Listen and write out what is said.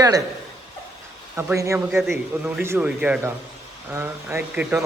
ആണ്. അപ്പൊ ഇനി നമുക്കത് ഒന്നുകൂടി ചോദിക്കാം കേട്ടോ. കിട്ടോ.